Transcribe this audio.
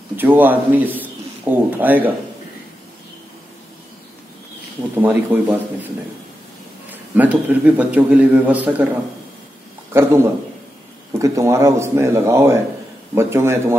जो आदमी इसको उठाएगा वो तुम्हारी कोई बात नहीं सुनेगा। मैं तो फिर भी बच्चों के लिए व्यवस्था कर रहा हूं, कर दूंगा, क्योंकि तुम्हारा उसमें लगाव है, बच्चों में तुम्हारा।